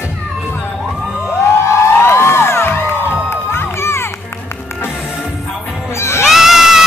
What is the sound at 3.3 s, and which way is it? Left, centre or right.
Crowd, left.